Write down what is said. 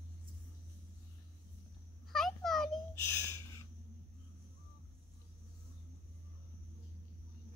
Hi, Mommy. Shh.